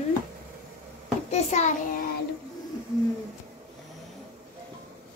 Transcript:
इतने सारे हैं आलू।